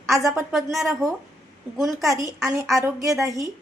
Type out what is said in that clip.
आज आपण बघणार आहोत गुणकारी आणि आरोग्यदायी.